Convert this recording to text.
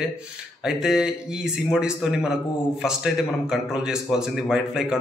అయితే ఈ సిమోడిస్తోని మనకు ఫస్ట్ అయితే మనం కంట్రోల్ చేసుకోవాల్సింది వైట్ ఫ్లై.